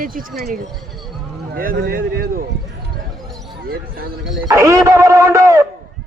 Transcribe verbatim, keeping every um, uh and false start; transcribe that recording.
లేదు లేదు లేదు. ఐదవ రౌండ్.